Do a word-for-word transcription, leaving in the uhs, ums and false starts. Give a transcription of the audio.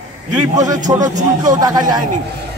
দিলীপ ঘোষের ছোট চুলকেও দেখা যায়নি।